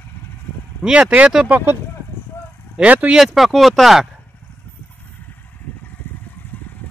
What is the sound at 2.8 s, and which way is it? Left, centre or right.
Speech, right.